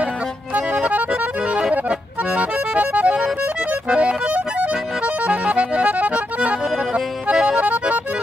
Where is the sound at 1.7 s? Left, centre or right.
Right.